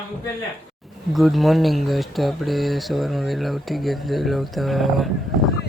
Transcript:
Good morning guys, તો આપણે સવારમાં વહેલા ઉઠી ગયા, જોઈ લો તો.